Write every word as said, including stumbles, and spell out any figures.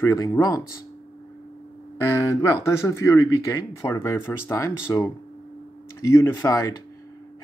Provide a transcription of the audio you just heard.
Thrilling rounds. And well, Tyson Fury became, for the very first time, so unified.